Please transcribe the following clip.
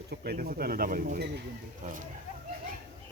চোখাইতেছে তা না ডাবাই। হ্যাঁ।